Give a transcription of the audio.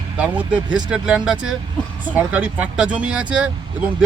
তার মধ্যে vested land আছে, সরকারি পাট্টা জমি আছে এবং।